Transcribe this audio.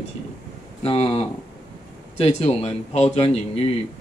题。那这次我们抛砖引玉。